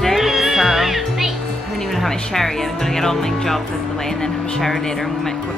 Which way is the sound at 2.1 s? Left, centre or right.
Centre.